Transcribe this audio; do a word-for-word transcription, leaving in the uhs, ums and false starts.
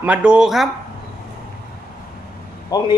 มาดูครับ ห้องนี้